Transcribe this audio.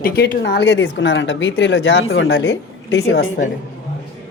టికెట్లు నాలుగే తీసుకున్నారంట. B3లో జాగ్రత్తగా ఉండాలి, టీసీ వస్తాడు.